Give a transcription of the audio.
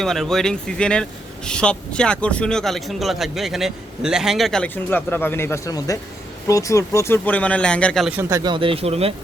মানে ওয়েডিং সিজনের সবচেয়ে আকর্ষণীয় কালেকশনগুলো থাকবে এখানে। লেহেঙ্গার কালেকশনগুলো আপনারা পাবেন এই বাসটার মধ্যে। প্রচুর প্রচুর পরিমাণে লেহেঙ্গার কালেকশন থাকবে আমাদের এই শোরুমে।